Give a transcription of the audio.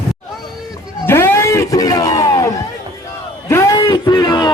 Jai Sriram, Jai Sriram.